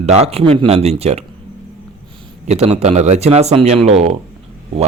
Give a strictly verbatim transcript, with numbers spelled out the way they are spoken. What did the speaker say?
డాక్యుమెంట్ను అందించారు. ఇతను తన రచనా సమయంలో.